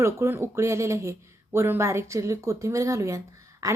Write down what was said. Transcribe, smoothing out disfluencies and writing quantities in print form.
खळखळून उकळी आलेली आहे. वरून बारीक चिरली कोथिंबीर घालूयात. आणि